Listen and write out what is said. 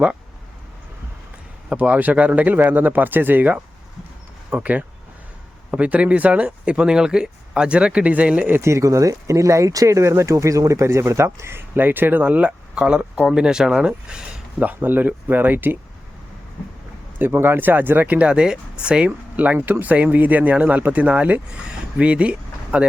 അപ്പോൾ ആവശ്യക്കാരുണ്ടെങ്കിൽ വേഗം തന്നെ പർച്ചേസ് ചെയ്യുക. ഓക്കെ, അപ്പോൾ ഇത്രയും പീസാണ് ഇപ്പോൾ നിങ്ങൾക്ക് അജ്രക്ക് ഡിസൈനിൽ എത്തിയിരിക്കുന്നത്. ഇനി ലൈറ്റ് ഷെയ്ഡ് വരുന്ന ടു പീസും കൂടി പരിചയപ്പെടുത്താം. ലൈറ്റ് ഷെയ്ഡ് നല്ല കളർ കോമ്പിനേഷനാണ്. ഇതാ നല്ലൊരു വെറൈറ്റി. ഇപ്പം കാണിച്ച അജ്രക്കിന്റെ അതേ സെയിം ലെങ്ത്തും സെയിം വീതി തന്നെയാണ്. 44 വീതി, അതേ.